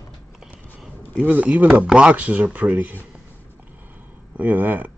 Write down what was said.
Even the boxes are pretty. Look at that.